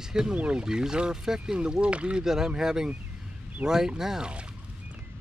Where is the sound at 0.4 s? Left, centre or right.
Right.